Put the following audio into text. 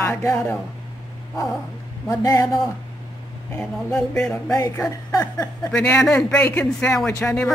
I got a banana and a little bit of bacon. Banana and bacon sandwich. I never